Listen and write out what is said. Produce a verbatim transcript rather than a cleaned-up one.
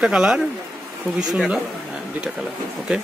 একটা কালার খুবই সুন্দর, হ্যাঁ দুইটা কালার। ওকে।